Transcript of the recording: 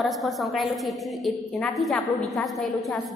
પરસ્પર સંકળાયેલો છે, એટલું એનાથી જ આપણો વિકાસ થયેલો છે. આ.